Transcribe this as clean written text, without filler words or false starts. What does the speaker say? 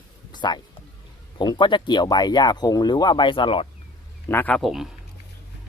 ใส่ ผมก็จะเกี่ยวใบหญ้าพงหรือว่าใบสลอด นะครับผม